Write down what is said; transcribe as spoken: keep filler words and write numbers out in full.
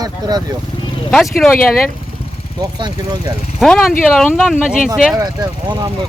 dört lira diyor. Kaç kilo gelir? doksan kilo gelir. Honan diyorlar, ondan mı cinsi? Ondan, evet evet Honamlı.